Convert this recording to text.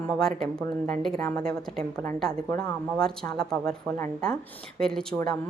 అమ్మవారి టెంపుల్ ఉందండి, గ్రామదేవత టెంపుల్ అంట. అది కూడా ఆ అమ్మవారు చాలా పవర్ఫుల్ అంట. వెళ్ళి చూడమ్మ.